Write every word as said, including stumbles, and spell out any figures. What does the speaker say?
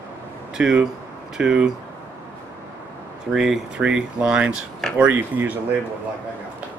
Two, two, three, three lines, or you can use a labeler like I got.